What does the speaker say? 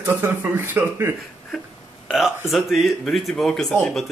Att den funkar nu. Ja, sätt i, bryt tillbaka och sätt i.